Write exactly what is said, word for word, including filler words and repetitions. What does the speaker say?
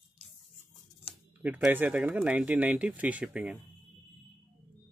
వీటి ప్రైస్ అయితే కనుక nineteen ninety free shipping అండి.